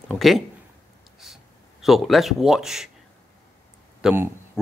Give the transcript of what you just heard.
Okay, so let's watch the